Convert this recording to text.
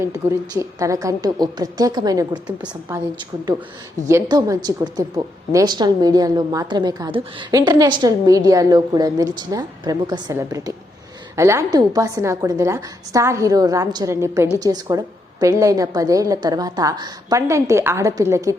గురించి తనకంటూ ఓ ప్రత్యేకమైన గుర్తింపు సంపాదించుకుంటూ ఎంతో మంచి గుర్తింపు నేషనల్ మీడియాలో మాత్రమే కాదు, ఇంటర్నేషనల్ మీడియాలో కూడా నిలిచిన ప్రముఖ సెలబ్రిటీ. అలాంటి ఉపాసన కొణిదెల స్టార్ హీరో రామ్ చరణ్ని పెళ్లి చేసుకోవడం, పెళ్ళైన 10 ఏళ్ల తర్వాత పండంటి ఆడపిల్లకి.